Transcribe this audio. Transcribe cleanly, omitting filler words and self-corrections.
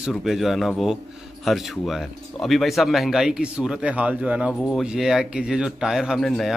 रुपये जो है ना वो खर्च हुआ है। तो अभी भाई साहब महंगाई की सूरत हाल जो है ना वो ये है कि ये जो टायर हमने नया